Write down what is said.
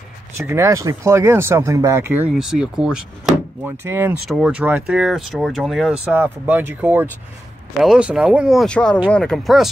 So you can actually plug in something back here. You can see, of course, 110, storage right there, storage on the other side for bungee cords. Now listen, I wouldn't want to try to run a compressor.